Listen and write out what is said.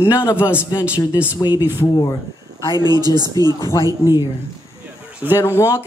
None of us ventured this way before. I may just be quite near. Then walk.